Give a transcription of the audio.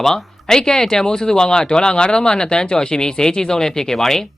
ပါ။အဲ့ဒီကတ်ရဲ့တန်ဖိုးစုစုပေါင်းကဒေါ်လာ9.2သန်းကျော်ရှိပြီးဈေးကြီးဆုံးလည်းဖြစ်ခဲ့ပါတယ်။